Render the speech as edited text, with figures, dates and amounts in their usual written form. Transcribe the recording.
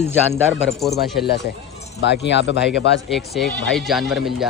जानदार भरपूर माशाल्लाह से। बाकी यहाँ पे भाई के पास एक से एक भाई जानवर मिल जा।